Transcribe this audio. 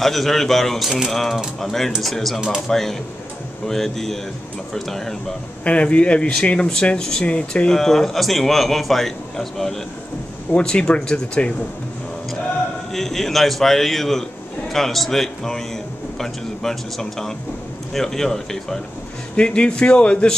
I just heard about him as soon as my manager said something about fighting Joel Diaz. My first time hearing about him. And have you seen him since? You seen any tape? I seen one fight. That's about it. What's he bring to the table? He a nice fighter. He a little kind of slick. I mean, punches a bunches sometimes. He an okay fighter. Do you feel this?